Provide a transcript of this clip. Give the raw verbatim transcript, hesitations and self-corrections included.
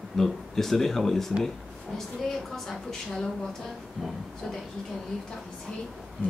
No, yesterday, how about yesterday? Yesterday, of course, I put shallow water Mm. so that he can lift up his head. Mm.